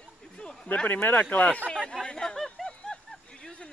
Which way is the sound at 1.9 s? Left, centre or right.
Centre.